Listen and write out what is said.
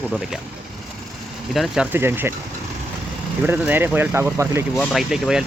കൊണ്ടുപോകാൻ പറ്റില്ല. ഇതാണ് ചർച്ച് ജംഗ്ഷൻ. ഇവിടെ നിന്ന് നേരെ പോയാൽ ടാഗോർ പാർക്കിലേക്ക് പോകാം, റൈറ്റിലേക്ക് പോയാൽ.